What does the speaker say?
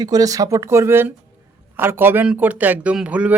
করে সাপোর্ট করবেন আর কমেন্ট করতে একদম ভুলবেন।